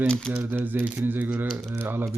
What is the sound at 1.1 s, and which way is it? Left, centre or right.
Speech, right.